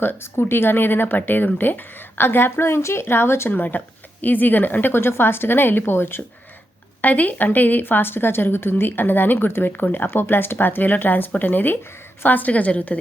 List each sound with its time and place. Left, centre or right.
0.0 s a woman's voice: left
3.5 s a woman's voice: left
7.0 s a woman's voice: left